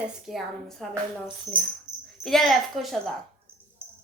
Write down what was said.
Eski yalnız, haberin olsun ya. Bir de Lefkoşa'dan.